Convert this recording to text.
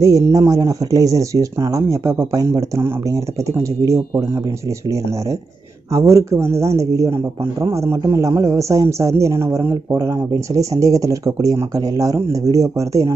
என்ன மாதிரியான fertilisers use பண்ணலாம், எப்போ எப்போ பயன்படுத்தணும் அப்படிங்கிறத பற்றி கொஞ்சம் வீடியோ போடுங்க அப்படின்னு சொல்லியிருந்தார். அவருக்கு வந்து தான் இந்த வீடியோ நம்ம பண்ணுறோம். அது மட்டும் இல்லாமல் விவசாயம் சார்ந்து என்னென்ன உரங்கள் போடலாம் அப்படின்னு சொல்லி சந்தேகத்தில் இருக்கக்கூடிய மக்கள் எல்லாரும் இந்த வீடியோ பார்த்து என்னென்ன